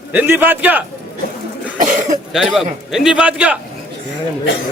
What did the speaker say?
ఎనిమిది పాతిక బాబు, ఎనిమిది పాతిక.